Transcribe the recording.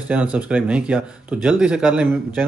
Channel subscribe नहीं किया तो जल्दी से कर लें। चैनल।